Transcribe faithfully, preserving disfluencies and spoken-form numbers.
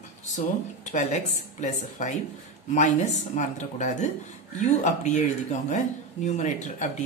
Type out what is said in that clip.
So twelve x plus five minus மறந்துடக்கூடாது, U அப்படியே எழுதிக்கோங்க, நியூமரேட்டர் அப்படியே.